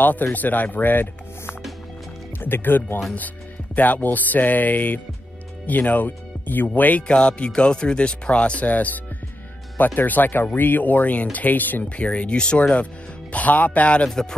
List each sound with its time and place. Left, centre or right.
0.0 s speech: left
3.7 s speech: left